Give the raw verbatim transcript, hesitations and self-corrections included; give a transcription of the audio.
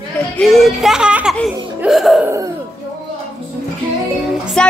Sorry.